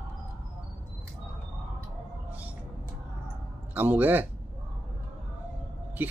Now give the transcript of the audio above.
Amuge?